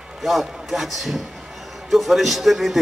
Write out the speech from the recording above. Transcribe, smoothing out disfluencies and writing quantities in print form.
क्या क्या जो फरिश्ते नहीं।